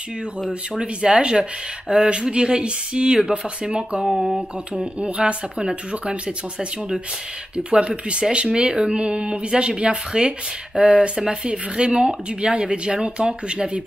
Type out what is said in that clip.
Sur le visage. Je vous dirais ici, forcément quand on rince, après on a toujours quand même cette sensation de peau un peu plus sèche, mais mon visage est bien frais. Ça m'a fait vraiment du bien. Il y avait déjà longtemps que je n'avais